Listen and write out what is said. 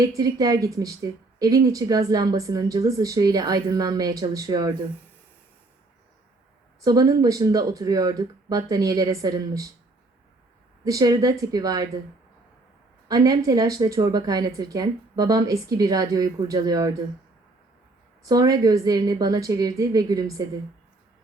Elektrikler gitmişti, evin içi gaz lambasının cılız ışığıyla aydınlanmaya çalışıyordu. Sobanın başında oturuyorduk, battaniyelere sarınmış. Dışarıda tipi vardı. Annem telaşla çorba kaynatırken, babam eski bir radyoyu kurcalıyordu. Sonra gözlerini bana çevirdi ve gülümsedi.